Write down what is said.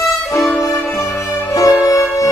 (no speech)